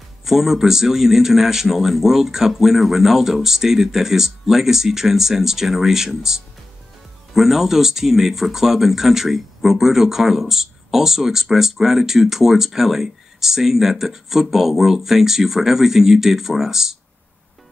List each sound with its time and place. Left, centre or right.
0.2 s speech: centre